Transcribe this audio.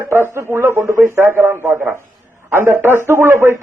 ட்ரஸ்டுக்குள்ள கொண்டு போய் சேர்க்கலாம்னு பாக்குறாங்க. அந்த ட்ரஸ்டுக்குள்ள போய்.